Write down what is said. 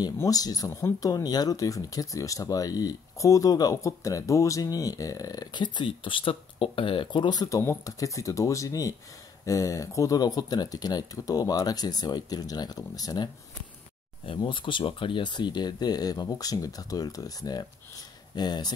もしその本当にやるというふうに決意をした場合、行動が起こってない同時に、決意とした、殺すと思った決意と同時に、行動が起こってないといけないということを、荒木先生は言ってるんじゃないかと思うんですよね。もう少し分かりやすい例で、ボクシングで例えるとですね、世